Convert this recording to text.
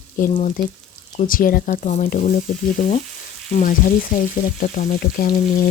এর মধ্যে কুচিয়ে রাখা টমেটোগুলোকে দিয়ে দেবো। মাঝারি সাইজের একটা টমেটোকে আমি নিয়ে।